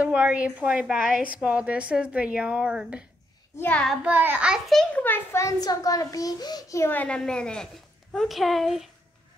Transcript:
Where you play baseball. This is the yard. Yeah, but I think my friends are going to be here in a minute. Okay.